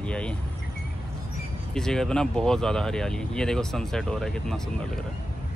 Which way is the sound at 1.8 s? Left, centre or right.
Centre.